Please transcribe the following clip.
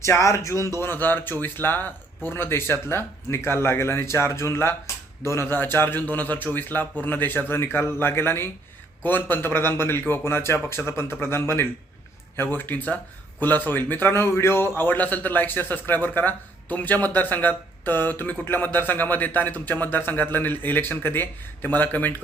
4 जून 2024ला पूर्ण देशातला निकाल लागेल आणि 4 जून 2024ला पूर्ण देशाचा निकाल लागेल आणि कोण पंतप्रधान बनेल किंवा कोणाच्या पक्षाचा पंतप्रधान बनेल ह्या गोष्टींचा खुलासा होईल. मित्रांनो, व्हिडिओ आवडला असेल तर like, share, subscriber करा. तुमच्या मतदारसंघात तुम्ही कुठल्या मतदारसंघामध्ये येता आणि तुमच्या मतदारसंघातलं इलेक्शन कधी आहे ते मला कमेंट.